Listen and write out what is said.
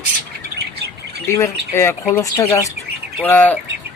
ডিমের খোলসটা জাস্ট ওরা।